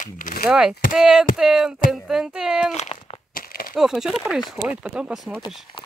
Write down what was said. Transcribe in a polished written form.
Давай. Тен, тен, тен, тен, тен. Вов, ну что-то происходит, потом посмотришь.